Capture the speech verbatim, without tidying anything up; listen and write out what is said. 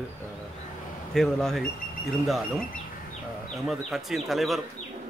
தேர்தலாக இருந்தாலும் எமது கட்சியின் தலைவர்.